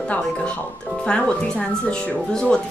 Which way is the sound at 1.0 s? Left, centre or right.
Centre.